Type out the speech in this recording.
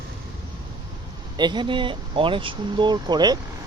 এখানে অনেক সুন্দর করে।